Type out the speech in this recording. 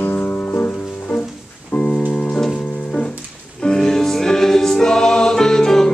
Is this love?